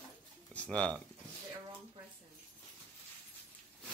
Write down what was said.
It's not. The wrong present.